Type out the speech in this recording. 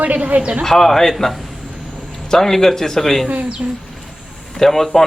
वडील आहेत ना? हा, आहेत ना, चांगली घरची सगळी. त्यामुळेच.